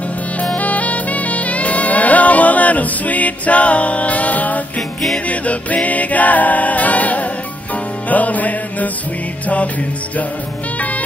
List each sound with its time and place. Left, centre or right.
0.6 s music: left